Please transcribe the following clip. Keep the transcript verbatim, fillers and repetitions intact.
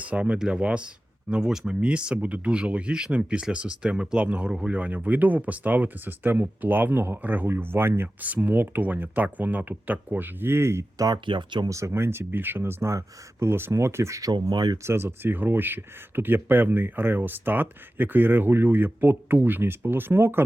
Саме для вас. На восьме місце буде дуже логічним після системи плавного регулювання видуву поставити систему плавного регулювання всмоктування. Так, вона тут також є, і так, я в цьому сегменті більше не знаю пилосмоків, що мають це за ці гроші. Тут є певний реостат, який регулює потужність пилосмока.